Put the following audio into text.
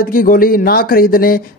की गोली ना खरीद लें।